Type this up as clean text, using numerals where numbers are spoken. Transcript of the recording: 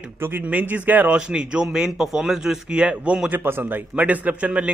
क्योंकि मेन चीज क्या है, रोशनी, जो मेन परफॉर्मेंस जो इसकी है वो मुझे पसंद आई। मैं डिस्क्रिप्शन में लिंक।